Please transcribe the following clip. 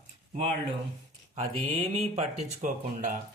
వాళ్ళు అదేమీ పట్టించుకోకుండా.